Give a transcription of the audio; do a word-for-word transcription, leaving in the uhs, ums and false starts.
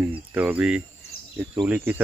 तो अभी ये चोली की।